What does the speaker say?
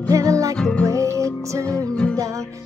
Never liked the way it turned out.